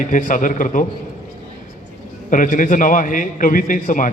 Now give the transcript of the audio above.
इथे सादर करतो. रचनेचं नाव आहे कवितेचं माझ्या.